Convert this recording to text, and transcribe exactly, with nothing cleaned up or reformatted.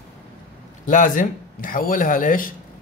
لازم نحولها ليش؟